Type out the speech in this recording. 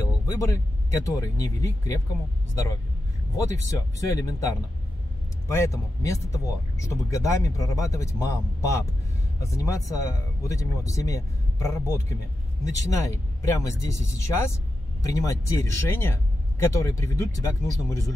Выборы, которые не вели к крепкому здоровью. Вот и все, все элементарно. Поэтому вместо того, чтобы годами прорабатывать мам, пап, заниматься вот этими вот всеми проработками, начинай прямо здесь и сейчас принимать те решения, которые приведут тебя к нужному результату.